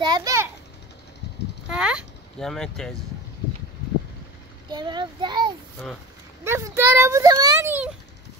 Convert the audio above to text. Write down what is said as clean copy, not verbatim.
سابع. ها؟ جامعة تعز. جامعة تعز. دفتر أبو 80.